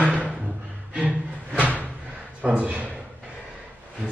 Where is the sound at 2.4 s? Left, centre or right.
Right.